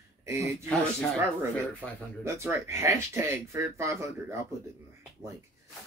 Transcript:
And you are a subscriber of it. Ferret 500. That's right. Hashtag Ferret 500. I'll put it in the link.